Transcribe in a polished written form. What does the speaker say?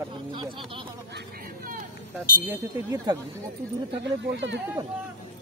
তা তুলে গিয়ে থাকবি, তুই অত দূরে থাকলে বলটা ধরতে পারবি।